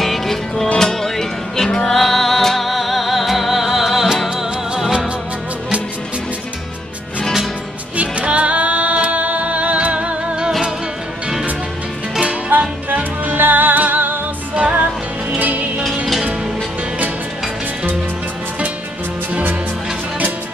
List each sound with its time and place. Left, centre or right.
0.0 s music: centre
7.9 s music: right
12.4 s music: right
14.5 s music: right
15.3 s music: right